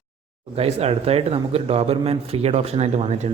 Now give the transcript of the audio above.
Guys, അടുത്തായിട്ട് നമുക്കൊരു Doberman free adoption ആയിട്ട് വന്നിട്ടുണ്ട്.